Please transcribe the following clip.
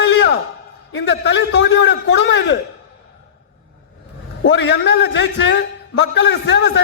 இல்லையா? இந்த தளி தொகுதியோட கொடுமை இது. ஒரு எம்எல்ஏ ஜெயிச்சு மக்களுக்கு சேவை.